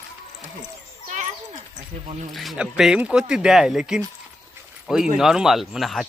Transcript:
প্রেম করতে দেয়, লেকিন ওই নর্মাল, মানে।